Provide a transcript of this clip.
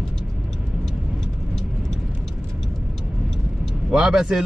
Ouais, ben c'est